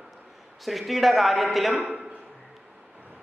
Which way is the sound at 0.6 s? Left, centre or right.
Centre.